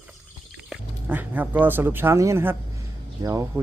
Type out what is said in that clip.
อ่ะนะครับก็สรุปเช้านี้นะครับ เดี๋ยวครู